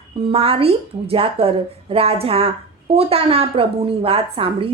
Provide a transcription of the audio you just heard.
મારી પૂજા કર. રાજા પોતાના પ્રભુની વાત સાંભળી.